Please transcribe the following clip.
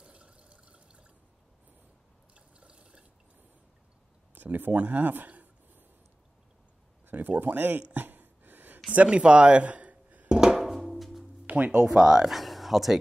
74 and a half, 74.8, 75.05. I'll take.